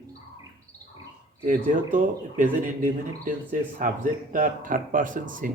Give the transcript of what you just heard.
যেহেতু present indefinite টেন্সের সাবজেক্টটা থার্ড পার্সন।